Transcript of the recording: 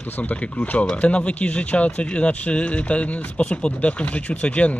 To są takie kluczowe. Te nawyki życia, znaczy ten sposób oddechu w życiu codziennym.